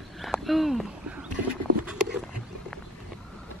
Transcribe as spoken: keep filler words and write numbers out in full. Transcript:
Oh.